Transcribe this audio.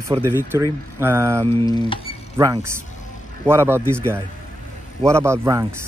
For the victory. Vranckx. What about this guy? What about Vranckx?